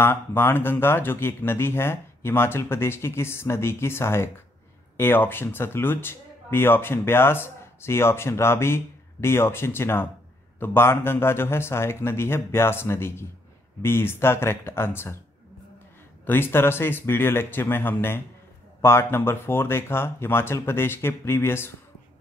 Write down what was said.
बाणगंगा जो कि एक नदी है, हिमाचल प्रदेश की किस नदी की सहायक? A option Sutlej, B option Beas, C option Ravi, D option Chenab. तो बाणगंगा जो है सहायक नदी है ब्यास नदी की। B is the correct answer. तो इस तरह से इस वीडियो लेक्चर में हमने पार्ट नंबर 4 देखा, हिमाचल प्रदेश के प्रीवियस।